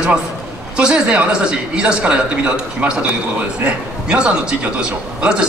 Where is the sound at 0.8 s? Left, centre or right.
Right.